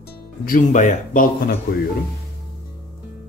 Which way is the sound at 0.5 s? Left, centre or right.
Left.